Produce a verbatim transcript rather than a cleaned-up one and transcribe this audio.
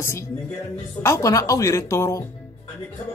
Aw kana aw yɛrɛ tɔɔrɔ.